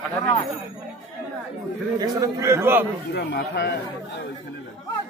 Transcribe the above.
একসাথে তুলে দেওয়া। মাথা।